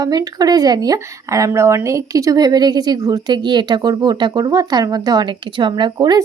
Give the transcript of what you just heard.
Comment করে জানিও। আর আমরা অনেক কিছু ভেবে রেখেছি ঘুরতে গিয়ে এটা করব ওটা করব, তার মধ্যে অনেক কিছু আমরা করেছি।